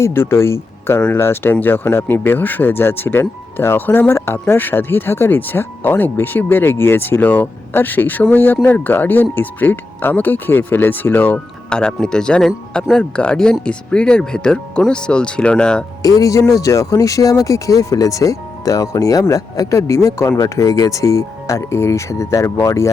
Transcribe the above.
দুটোই। কারণ last time যখন আপনি বেহোশ হয়ে যাচ্ছিলেন, তখন আমার আপনার সাথেই থাকার ইচ্ছা অনেক বেশি বেড়ে গিয়েছিল, আর সেই সময়ই আপনার গার্ডিয়ান স্পিরিট আমাকে খেয়ে ফেলেছিল। আর আপনি তো জানেন আপনার গার্ডিয়ান স্পিরিটের ভেতর কোনো সোল ছিল না। এরই জন্য যখনই সে আমাকে খেয়ে ফেলেছে, তখনই আমরা একটা ডিমে কনভার্ট হয়ে গেছি। আর এরই সাথে তার বডি।